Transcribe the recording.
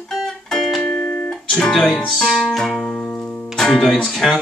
Two dates. Two dates.